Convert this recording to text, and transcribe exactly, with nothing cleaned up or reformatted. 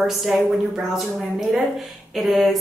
First day when your brows are laminated, it is